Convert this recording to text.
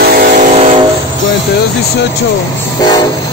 4218.